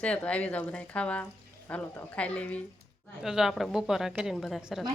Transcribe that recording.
છે તો આવી જાવ બધા ખાવા. હાલો તો ખાઈ લેવી. તો જો આપણે બપોરા કરીને બધા સરસ.